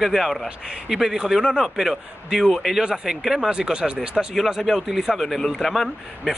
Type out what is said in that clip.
Que te ahorras. Y me dijo, digo, no, no, pero digo, ellos hacen cremas y cosas de estas. Yo las había utilizado en el Ultraman, me